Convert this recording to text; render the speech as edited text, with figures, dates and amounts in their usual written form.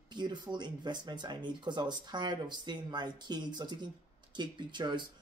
Beautiful investment I made because I was tired of seeing my cakes or taking cake pictures.